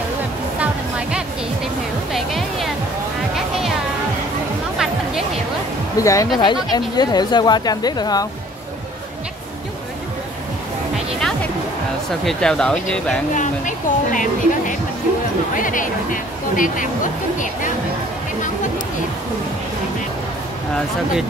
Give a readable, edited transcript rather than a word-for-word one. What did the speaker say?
Sau mình mời các anh chị tìm hiểu về các cái món bánh mình giới thiệu á. Bây giờ em có thể em giới thiệu sơ qua cho anh biết được không? Chắc chút nữa, chút nữa. Tại vì nó sẽ Sau khi trao đổi với bạn mấy cô làm thì có thể mình vừa hỏi ở đây được nè. Cô đang làm quết trứng dẹp đó, cái món quết trứng dẹp. Sau khi.